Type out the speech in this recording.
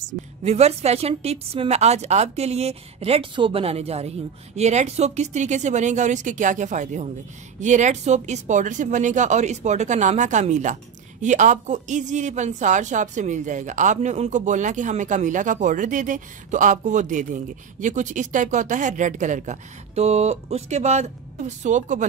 Viewers, fashion tips में मैं आज आपके लिए रेड सोप बनाने जा रही हूँ। ये रेड सोप किस तरीके से बनेगा और इसके क्या क्या फ़ायदे होंगे। ये रेड सोप इस पाउडर से बनेगा और इस पाउडर का नाम है कामीला। ये आपको इजीली पंसार शॉप से मिल जाएगा। आपने उनको बोलना कि हमें कामीला का पाउडर दे दें तो आपको वो दे देंगे। ये कुछ इस टाइप का होता है, रेड कलर का। तो उसके बाद सोप को।